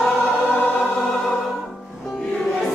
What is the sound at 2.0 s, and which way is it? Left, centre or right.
Music, centre.